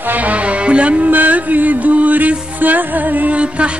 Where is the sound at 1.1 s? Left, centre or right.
Right.